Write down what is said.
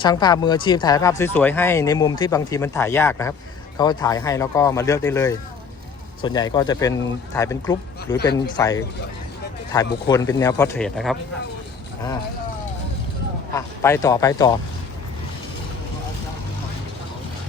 ช่างภาพมืออาชีพถ่ายภาพสวยๆให้ในมุมที่บางทีมันถ่ายยากนะครับเขาถ่ายให้แล้วก็มาเลือกได้เลย ส่วนใหญ่ก็จะเป็นถ่ายเป็นกรุ๊ปหรือเป็นฝ่าย ถ่ายบุคคลเป็นแนว portrait นะครับ อ่ะไปต่อไปต่อ